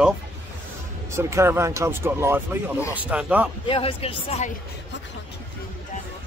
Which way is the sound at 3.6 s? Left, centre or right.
Left.